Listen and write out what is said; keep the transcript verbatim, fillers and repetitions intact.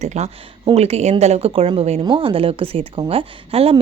சேர்த்துக்கலாம். உங்களுக்கு எந்த அளவுக்கு குழம்பு வேணுமோ அந்த அளவுக்கு சேர்த்துக்கோங்க. நல்லா.